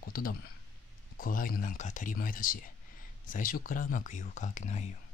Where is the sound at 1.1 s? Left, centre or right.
Left.